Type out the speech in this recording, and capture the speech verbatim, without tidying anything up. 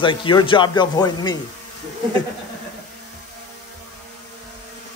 Like, your job to avoid me.